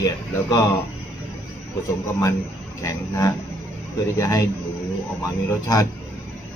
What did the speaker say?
ยดแล้วก็ ผสมกับมันแข็งนะฮะเพื่อที่จะให้หมูออกมามีรสชาติ